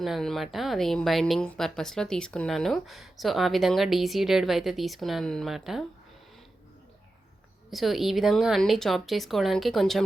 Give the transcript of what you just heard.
అనమాట. అది బైండింగ్ పర్పస్లో తీసుకున్నాను. సో ఆ విధంగా డీసీడెడ్ అయితే తీసుకున్నాను అనమాట. సో ఈ విధంగా అన్నీ చాప్ చేసుకోవడానికి కొంచెం.